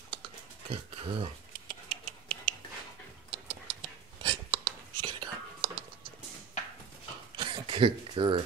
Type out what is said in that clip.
Good girl. Hey, get it, girl. Good girl.